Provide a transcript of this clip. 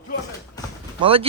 Молодець.